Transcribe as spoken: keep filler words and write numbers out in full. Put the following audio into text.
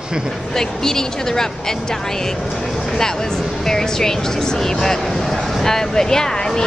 Like beating each other up and dying. That was very strange to see, but uh, but yeah, I mean.